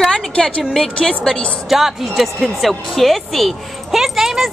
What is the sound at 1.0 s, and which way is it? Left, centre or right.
Speech, centre.